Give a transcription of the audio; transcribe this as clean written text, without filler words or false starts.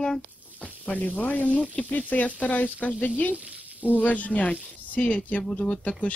Поливаем. Ну, в теплице я стараюсь каждый день увлажнять. Сеять я буду вот такой.